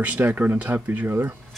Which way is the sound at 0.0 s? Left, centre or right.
Right.